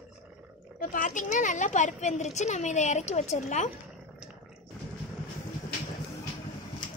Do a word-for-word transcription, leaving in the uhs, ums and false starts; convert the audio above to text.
இப்போ பார்த்தீங்கன்னா நல்லா பருப்பு வெந்துருச்சு. நம்ம இதை இறக்கி வச்சிடலாம்.